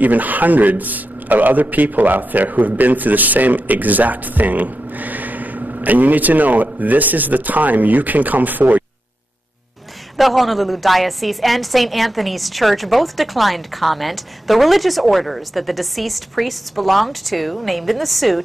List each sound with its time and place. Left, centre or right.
0.0 s a man's voice: right
10.1 s a woman's voice: centre